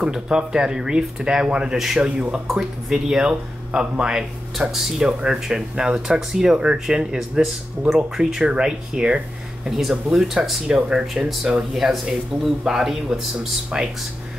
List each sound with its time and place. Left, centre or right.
0.0 s speech: centre
5.0 s speech: centre
9.7 s speech: centre
11.7 s speech: centre